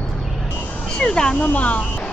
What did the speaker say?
是咱的吗？